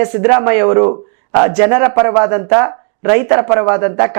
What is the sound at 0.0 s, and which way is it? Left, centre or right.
Speech, centre.